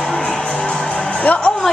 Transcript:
Yeah, oh my.